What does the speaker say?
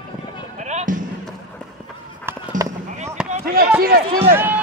Sigue, sigue, sigue.